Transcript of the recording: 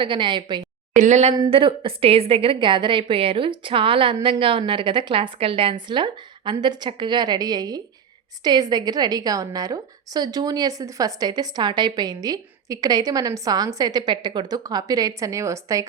త్వరగానే అయిపోయింది. పిల్లలందరూ స్టేజ్ దగ్గర గ్యాదర్ అయిపోయారు. చాలా అందంగా ఉన్నారు కదా క్లాసికల్ డ్యాన్స్లో. అందరూ చక్కగా రెడీ అయ్యి స్టేజ్ దగ్గర రెడీగా ఉన్నారు. సో, జూనియర్స్ది ఫస్ట్ అయితే స్టార్ట్ అయిపోయింది. ఇక్కడైతే మనం సాంగ్స్ అయితే పెట్టకూడదు. కాపీ రైట్స్ అనేవి వస్తాయి.